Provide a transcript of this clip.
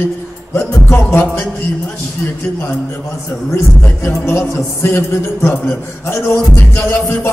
When me come back, me give him a shake him hand them and say, respect your boss, you save me the problem. I don't think I have to.